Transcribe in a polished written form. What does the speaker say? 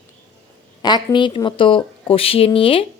1 minute মতো কষিয়ে নিয়ে।